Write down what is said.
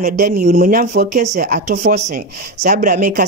Dani Onimonyamfoɔ Cassiel Ato Forson saa berɛ a meka.